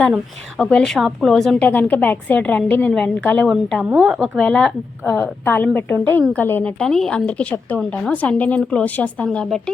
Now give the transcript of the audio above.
ఒకవేళ shop close ఉంటే కనుక బ్యాక్ సైడ్ రండి, నేను వెనకాలే ఉంటాము. ఒకవేళ తాళం పెట్టుంటే ఇంకా లేనట్టు అని అందరికీ చెప్తూ ఉంటాను. సండే నేను క్లోజ్ చేస్తాను కాబట్టి.